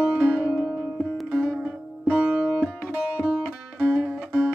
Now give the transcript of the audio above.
(no speech)